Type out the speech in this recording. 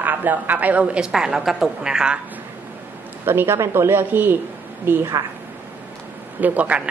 อัพแล้วอัพ iOS 8 แล้วกระตุกนะคะ ตัวนี้ก็เป็นตัวเลือกที่ดีค่ะ เร็วกว่ากันนะ